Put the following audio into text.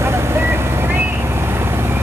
On the third three.